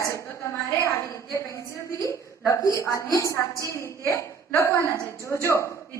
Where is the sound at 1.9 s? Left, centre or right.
Left.